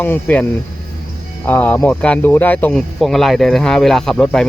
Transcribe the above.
เปลี่ยน โหมดการดูได้ตรงพวงมาลัยเลยนะฮะเวลาขับรถไป